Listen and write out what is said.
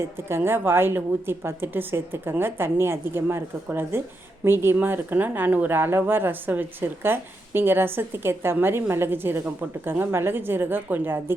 சேர்த்துக்கோங்க. வாயில் ஊற்றி பார்த்துட்டு சேர்த்துக்கோங்க. தண்ணி அதிகமாக இருக்கக்கூடாது, மீடியமாக இருக்கணும். நான் ஒரு அளவாக ரசம் வச்சுருக்கேன். நீங்கள் ரசத்துக்கு ஏற்ற மாதிரி மிளகு ஜீரகம் போட்டுக்கோங்க. மிளகு ஜீரகம் கொஞ்சம் அதிகம்.